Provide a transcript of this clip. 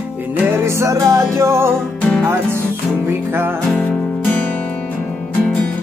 Ineri sa radyo at sumikat.